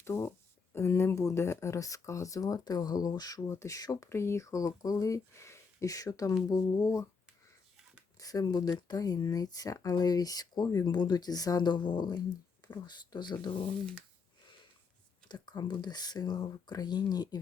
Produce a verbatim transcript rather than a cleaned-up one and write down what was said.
Не буде розказувати, оголошувати, що приїхало, коли і що там було. Це буде таємниця, але військові будуть задоволені. Просто задоволені. Така буде сила в Україні і.